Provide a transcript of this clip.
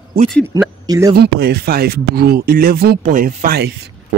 Wetin na 11.5, bro? 11.5.